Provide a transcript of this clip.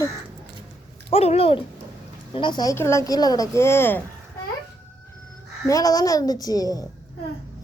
ஓடு, உள்ள ஓடு. என்னடா சைக்கிள்லாம் கீழே கிடக்கு? மேலே தானே இருந்துச்சு.